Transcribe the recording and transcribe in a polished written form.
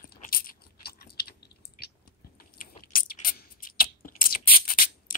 (no speech)